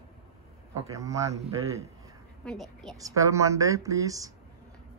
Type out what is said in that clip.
Okay, Monday. Monday, yes. Spell Monday, please.